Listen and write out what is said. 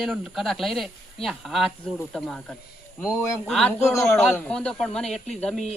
કદાચ લઈ રે અહીંયા હાથ જોડું તમારા કન. હું એમ કહું છું, હાથ જોડો, પગ ખોંદો, પણ મને એટલી જમી.